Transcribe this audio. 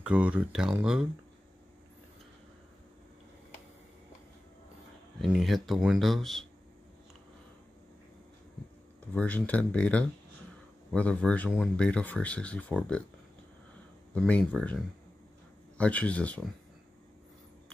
Go to download and you hit the Windows, the version 10 beta or the version 1 beta for 64-bit, the main version. I choose this one.